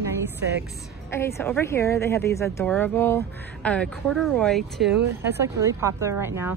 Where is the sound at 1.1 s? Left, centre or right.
Centre.